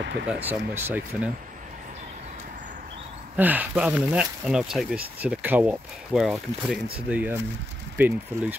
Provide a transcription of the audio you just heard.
I'll put that somewhere safe for now. But other than that, and I'll take this to the co-op where I can put it into the bin for loose.